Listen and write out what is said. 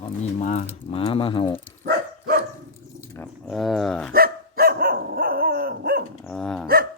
มีหมามาเห่า ครับ